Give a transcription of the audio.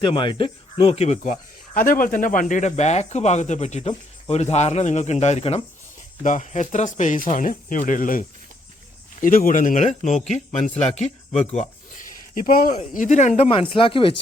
കൃത്യമായിട്ട് നോക്കി വെക്കുക. അതേപോലെ തന്നെ വണ്ടിയുടെ ബാക്ക് ഭാഗത്തെ പറ്റിയിട്ടും ഒരു ധാരണ നിങ്ങൾക്ക് ഉണ്ടായിരിക്കണം. ഇതാ എത്ര സ്പേസാണ് ഇവിടെ ഉള്ളത്, ഇതുകൂടെ നിങ്ങൾ നോക്കി മനസ്സിലാക്കി വെക്കുക. ഇപ്പോൾ ഇത് രണ്ടും മനസ്സിലാക്കി വെച്ച്.